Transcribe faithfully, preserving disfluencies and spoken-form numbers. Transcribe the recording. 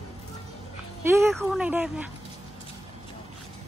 Ý, cái khu này đẹp nè.